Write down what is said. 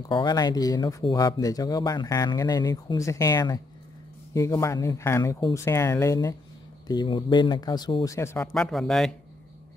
Có cái này thì nó phù hợp để cho các bạn hàn cái này lên khung xe này. Khi các bạn hàn cái khung xe này lên đấy thì một bên là cao su sẽ xoát bắt vào đây.